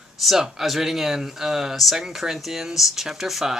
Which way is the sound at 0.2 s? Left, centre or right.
Centre.